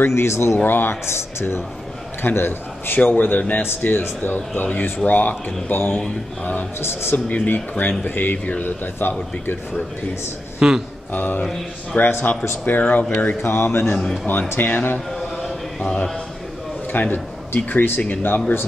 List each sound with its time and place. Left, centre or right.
0.0 s speech: left
0.7 s speech: left
2.2 s a man's voice: left
3.6 s speech: left
6.8 s speech: left
7.2 s speech: left
10.6 s speech: centre
11.1 s speech: left
13.4 s speech: left
13.8 s a man's voice: centre
14.6 s speech: left
15.8 s a man's voice: left
16.9 s speech: left